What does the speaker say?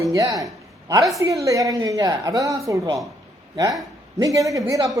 அரசியலில் இறங்குங்க, அதை தான் சொல்கிறோம். நீங்கள் எதுக்கு வீராப்பு?